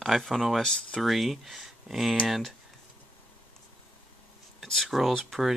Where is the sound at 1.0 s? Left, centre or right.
Centre.